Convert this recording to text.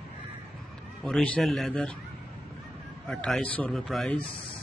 Original leather, 2800 रुपये price.